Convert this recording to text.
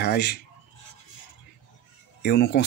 Eu não consigo.